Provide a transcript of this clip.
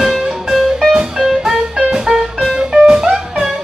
(no speech)